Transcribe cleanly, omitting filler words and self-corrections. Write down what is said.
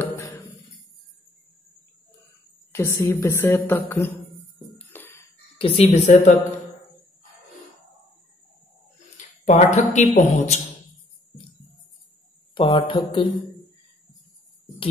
किसी विषय तक पाठक की पहुंच, पाठक।